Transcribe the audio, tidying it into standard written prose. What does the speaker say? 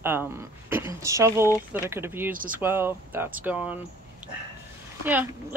Shovel that I could have used as well, that's gone. Yeah,